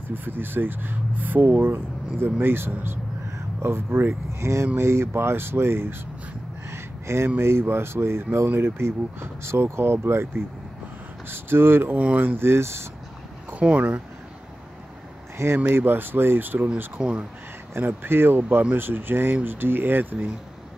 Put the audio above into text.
Through 56 for the Masons of brick, handmade by slaves, handmade by slaves, melanated people, so-called black people, stood on this corner, handmade by slaves, stood on this corner, and appealed by Mr. James D. Anthony.